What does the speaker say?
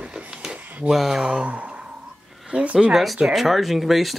Wow. Ooh, that's the charging base.